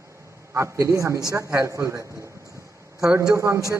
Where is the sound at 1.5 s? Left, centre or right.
Right.